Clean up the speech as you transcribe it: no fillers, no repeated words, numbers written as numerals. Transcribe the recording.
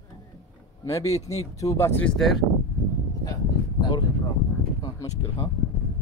Maybe it need two batteries there. Yeah, that's the problem. ها مشكل ها.